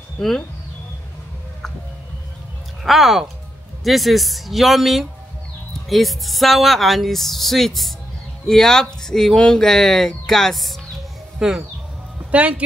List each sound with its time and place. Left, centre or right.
2.8 s speech: centre
12.3 s speech: right